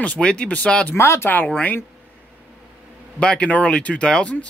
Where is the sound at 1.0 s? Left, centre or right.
Left.